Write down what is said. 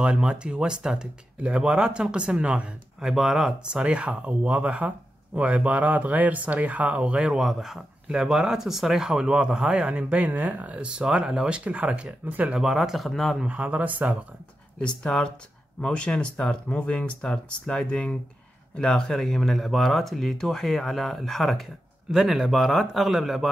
مالتي هو static. العبارات تنقسم نوعين: عبارات صريحة أو واضحة، وعبارات غير صريحة أو غير واضحة. العبارات الصريحة والواضحة يعني مبينة السؤال على وشك الحركة، مثل العبارات اللي أخذناها بالمحاضرة السابقة: start motion، start moving، start sliding، إلى آخره من العبارات اللي توحي على الحركة. ذن العبارات أغلب العبارات.